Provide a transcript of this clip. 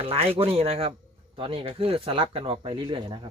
หลายกว่านี้นะครับ ตอนนี้ก็คือสลับกันออกไปเรื่อยๆนะครับ